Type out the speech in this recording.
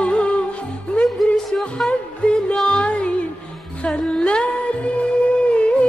مدري شو حب العين خلاني.